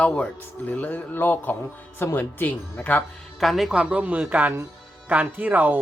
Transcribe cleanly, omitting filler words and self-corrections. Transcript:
World หรือโลกของเสมือนจริงนะครับ การให้ความร่วมมือการที่เรา